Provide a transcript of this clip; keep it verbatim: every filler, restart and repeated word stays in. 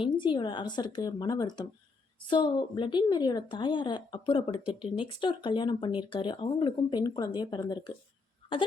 மென்சியோட அரசருக்கு மன வருத்தம். ஸோ பிளட்டின் மேரியோட தாயாரை அப்புறப்படுத்திட்டு நெக்ஸ்ட் ஒரு கல்யாணம் பண்ணியிருக்காரு. அவங்களுக்கும் பெண் குழந்தைய பிறந்திருக்கு.